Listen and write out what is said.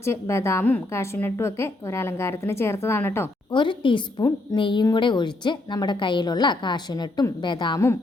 ബദാമും കാഷ്യൂനട്ടും ഒക്കെ ഒരു അലങ്കാരത്തിന് ചേർത്തതാണ് കേട്ടോ. 1 ടീസ്പൂൺ നെയ്യും കൂടെ ഒഴിച്ച് നമ്മുടെ കയ്യിലുള്ള കാഷ്യൂനട്ടും ബദാമും.